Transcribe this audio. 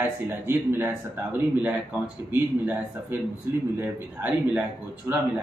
है, शिलाजीत मिला है, शतावरी मिला है, कौच के बीज मिला है, सफ़ेद मुसली मिला है, विधारी मिला है, गोछुरा मिला।